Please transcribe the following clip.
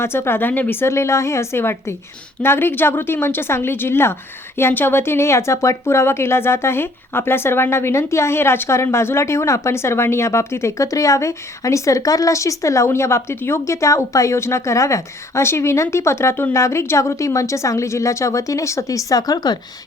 प्राधान्य विसरलेलं आहे असे वाटते. नागरिक जागृती मंच सांगली जिल्हा यांच्या वतीने याचा पाठपुरावा केला जात आहे. आपल्या सर्वांना विनंती आहे, राजकारण बाजूला ठेवून आपण सर्वांनी या बाबतीत एकत्र यावे आणि सरकारला शिस्त लावून या बाबतीत योग्य त्या उपाययोजना कराव्यात, अशी विनंती पत्रातून नागरिक जागृती मंच सांगली जिल्ह्याच्या वतीने सतीश साखळकर.